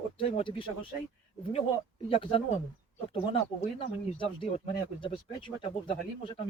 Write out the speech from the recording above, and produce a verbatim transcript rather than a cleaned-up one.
Отримувати більше грошей, в нього як за норму. Тобто вона повинна мені завжди от мене якось забезпечувати, або взагалі може там.